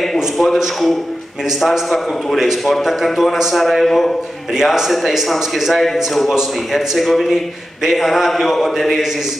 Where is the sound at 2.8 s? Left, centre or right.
Centre.